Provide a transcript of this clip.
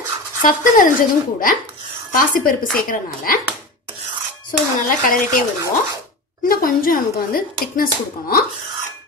சத்து நிறைஞ்சதும் கூட பாசிப்பருப்பு சேர்க்கறதுனால. ஸோ இதை நல்லா கலரிட்டே வருவோம். இன்னும் கொஞ்சம் நமக்கு வந்து திக்னஸ் கொடுக்கணும்.